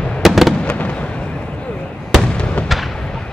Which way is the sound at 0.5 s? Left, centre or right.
Left.